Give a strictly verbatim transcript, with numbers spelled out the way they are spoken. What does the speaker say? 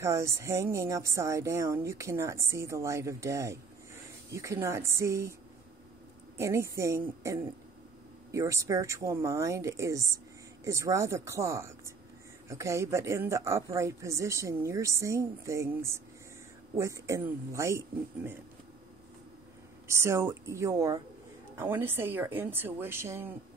Because hanging upside down, you cannot see the light of day. You cannot see anything, and your spiritual mind is, is rather clogged. Okay, but in the upright position, you're seeing things with enlightenment. So your, I want to say your intuition